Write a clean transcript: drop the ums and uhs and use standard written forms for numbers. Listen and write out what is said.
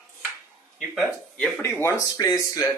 இப்ப எப்படி ஒன்ஸ் பிளேஸ்ல